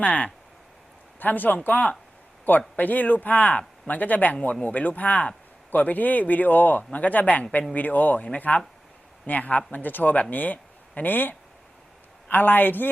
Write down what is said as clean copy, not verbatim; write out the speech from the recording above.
มา ท่านผู้ชมก็กดไปที่รูปภาพ มันก็จะแบ่งหมวดหมู่เป็นรูปภาพ กดไปที่วิดีโอ มันก็จะแบ่งเป็นวิดีโอเห็นไหมครับ เนี่ยครับ มันจะโชว์แบบนี้ อันนี้ อะไรที่